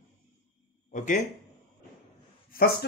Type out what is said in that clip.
Okay, first.